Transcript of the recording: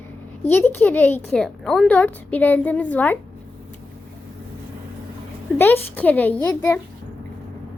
7 kere 2 14, bir eldemiz var. 5 kere 7.